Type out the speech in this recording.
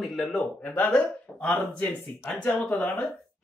ഇല്ലല്ലോ. എന്താ അത്? അർജൻസി. അഞ്ചാമത്തതാണ്.